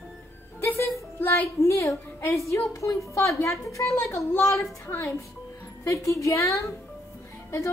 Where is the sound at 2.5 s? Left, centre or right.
Left.